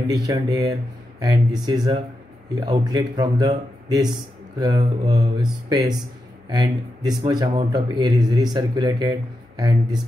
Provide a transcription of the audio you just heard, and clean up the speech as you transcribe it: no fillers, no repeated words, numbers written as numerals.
Conditioned air, and this is a outlet from the this space, and this much amount of air is recirculated, and this.